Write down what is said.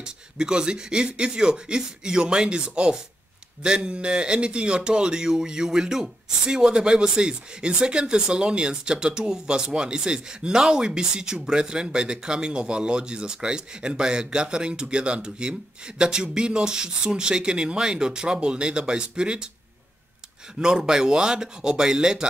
Because if your mind is off, then anything you're told, you will do. See what the Bible says. In 2 Thessalonians chapter 2 verse 1, it says, "Now we beseech you, brethren, by the coming of our Lord Jesus Christ, and by a gathering together unto him, that you be not soon shaken in mind or troubled, neither by spirit, nor by word or by letter,